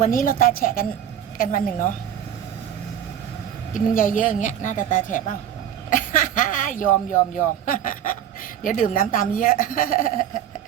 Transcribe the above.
วันนี้เราตาแฉะกันวันหนึ่งเนาะ กินมันใหญ่เยอะอย่างเงี้ยน่าจะตาแฉะเปล่า ยอมยอมยอม เดี๋ยวดื่มน้ำตามเยอะ